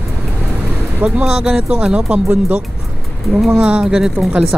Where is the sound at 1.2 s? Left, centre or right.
Centre.